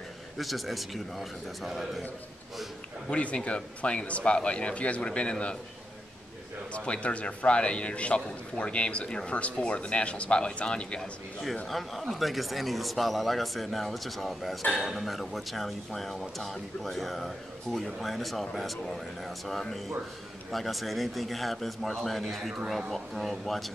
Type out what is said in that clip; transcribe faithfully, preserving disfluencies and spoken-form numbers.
It's just executing the offense. That's all I think. What do you think of playing in the spotlight? You know, if you guys would have been in the to play Thursday or Friday, you know, you're shuffled four games, your first four, the national spotlight's on you guys. Yeah, I'm, I don't think it's any spotlight. Like I said now, it's just all basketball. No matter what channel you play on, what time you play, uh, who you're playing, it's all basketball right now. So, I mean, like I said, anything can happen. It's March Madness. We grew up, grew up watching.